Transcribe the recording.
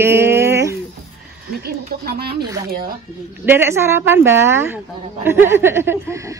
Niki untuk nama ya, Mbah ya. Derek sarapan, Mbah.